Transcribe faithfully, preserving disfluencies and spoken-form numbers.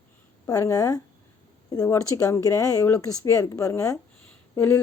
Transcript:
பாருங்கள், இதை உடச்சி காமிக்கிறேன், எவ்வளோ கிறிஸ்பியாக இருக்குது பாருங்கள். வெளியில்.